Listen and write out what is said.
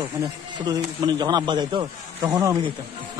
মানে ছোট, মানে যখন আব্বা যাইতো তখনও আমি যেতাম।